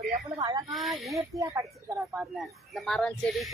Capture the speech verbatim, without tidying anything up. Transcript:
எவ்வளவு அழகா நேர்த்தியா படிச்சிருக்கிறார் பாருங்க. இந்த மரம் செடி.